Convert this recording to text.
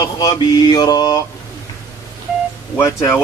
خبيرا.